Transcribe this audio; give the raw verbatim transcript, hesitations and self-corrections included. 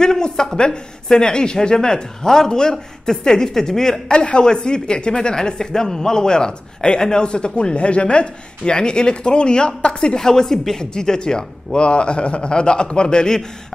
في المستقبل سنعيش هجمات hardware تستهدف تدمير الحواسيب اعتمادا على استخدام malware ات، أي أنه ستكون الهجمات يعني إلكترونية تقصد الحواسيب بحد ذاتها، وهذا أكبر دليل.